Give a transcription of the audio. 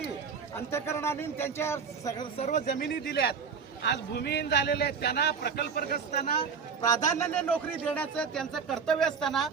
अंतकरणाने त्यांच्या सर्व जमिनी दिल्यात. आज भूमिहीन झालेले आहेत, त्यांना प्रकल्पग्रस्तांना प्राधान्याने नोकरी देण्याचं त्यांचं कर्तव्य असताना.